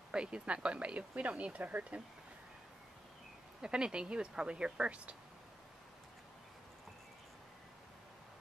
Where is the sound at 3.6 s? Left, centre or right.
Right.